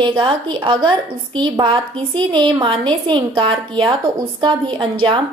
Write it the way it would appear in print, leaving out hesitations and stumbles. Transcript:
कि अगर उसकी बात किसी ने मानने से इनकार किया तो उसका भी अंजाम।